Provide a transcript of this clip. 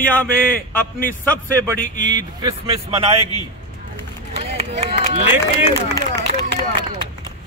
दुनिया में अपनी सबसे बड़ी ईद क्रिसमस मनाएगी, लेकिन।